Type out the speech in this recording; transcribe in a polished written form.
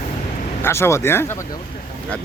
আশাবাদী, হ্যাঁ। আশাবাদী অবশ্যই।